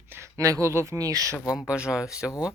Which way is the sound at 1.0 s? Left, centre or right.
Right.